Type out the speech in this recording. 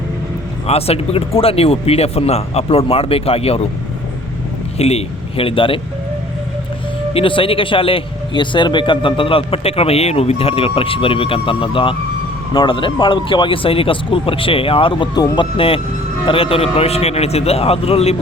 ಆ ಸರ್ಟಿಫಿಕೇಟ್ ಕೂಡ ನೀವು PDFನ್ನು ಅಪ್ಲೋಡ್ ಮಾಡಬೇಕಾಗಿ ಅವರು ಇಲ್ಲಿ ಹೇಳಿದ್ದಾರೆ. ಇನ್ನು ಸೈನಿಕ ಶಾಲೆಗೆ ಸೇರಬೇಕಂತಂತಂದ್ರೆ ಅದು ಪಠ್ಯಕ್ರಮ ಏನು, ವಿದ್ಯಾರ್ಥಿಗಳ ಪರೀಕ್ಷೆ ಬರೀಬೇಕಂತ ಅನ್ನೋದು ನೋಡಿದ್ರೆ, ಭಾಳ ಮುಖ್ಯವಾಗಿ ಸೈನಿಕ ಸ್ಕೂಲ್ ಪರೀಕ್ಷೆ 6 ಮತ್ತು 9ನೇ ತರಗತಿಯವರೆಗೆ ಪ್ರವೇಶಕ್ಕೆ ನಡೀತಿದೆ. ಅದರಲ್ಲಿ.